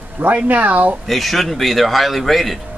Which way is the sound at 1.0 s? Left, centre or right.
Centre.